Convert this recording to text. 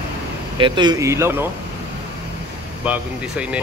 Ito yung ilaw, no? Bagong design na.